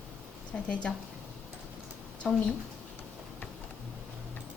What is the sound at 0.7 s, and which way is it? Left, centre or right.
Speech, centre.